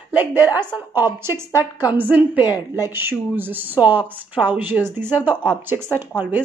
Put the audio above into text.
Like there are some objects that comes in pair, like shoes, socks, trousers. These are the objects that always